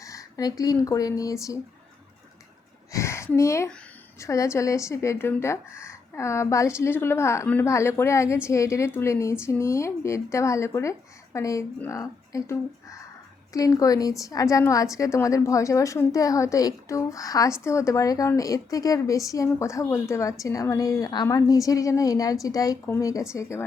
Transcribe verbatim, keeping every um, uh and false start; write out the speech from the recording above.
মানে ক্লিন করে নিয়েছি। নিয়ে সোজা চলে এসেছি বেডরুমটা। বালিশ টালিশগুলো মানে ভালো করে আগে ঝেড়ে টেড়ে তুলে নিয়েছি, নিয়ে বেডটা ভালো করে মানে একটু ক্লিন করে নিয়েছি। আর জানো, আজকে তোমাদের ভয়েস ওভার শুনতে হয়তো একটু হাসতে হতে পারে, কারণ এর থেকে আর বেশি আমি কথা বলতে পারছি না, মানে আমার নিজেরই যেন এনার্জিটাই কমে গেছে একেবারে।